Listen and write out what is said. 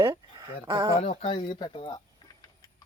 ചിരട്ടപ്പാലൊക്കെ ഇതിൽ പെട്ടതാ.